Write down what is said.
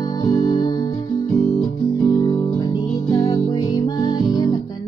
Balita ko'y may anak ka.